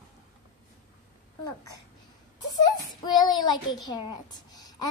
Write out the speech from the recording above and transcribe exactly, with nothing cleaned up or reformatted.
Look, this is really like a carrot.